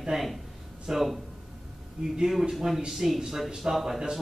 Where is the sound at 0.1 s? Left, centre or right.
Centre.